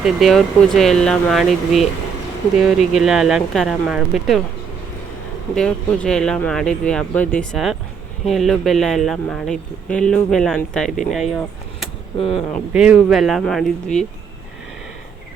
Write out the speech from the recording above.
ಮತ್ತು ದೇವ್ರ ಪೂಜೆ ಎಲ್ಲ ಮಾಡಿದ್ವಿ. ದೇವರಿಗೆಲ್ಲ ಅಲಂಕಾರ ಮಾಡಿಬಿಟ್ಟು ದೇವ್ರ ಪೂಜೆ ಎಲ್ಲ ಮಾಡಿದ್ವಿ. ಹಬ್ಬದ ದಿವಸ ಎಳ್ಳು ಬೆಲ್ಲ ಎಲ್ಲ ಮಾಡಿದ್ವಿ. ಎಳ್ಳು ಬೆಲ್ಲ ಅಂತ ಇದ್ದೀನಿ, ಅಯ್ಯೋ, ಬೇವು ಬೆಲ್ಲ ಮಾಡಿದ್ವಿ.